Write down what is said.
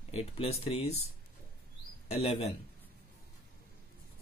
8 plus 3 is 11.